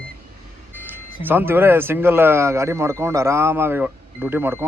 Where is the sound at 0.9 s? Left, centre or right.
Centre.